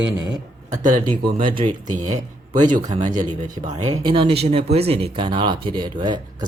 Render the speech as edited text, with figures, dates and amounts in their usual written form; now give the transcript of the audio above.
နဲ့အက်တလက်တီကိုမက်ဒရစ်အသင်းရဲ့ပွဲကြိုခန့်မှန်းချက်လေးပဲဖြစ်ပါတယ်။ International ပွဲစဉ်တွေကန်ထားတာဖြစ်တဲ့အတွက်က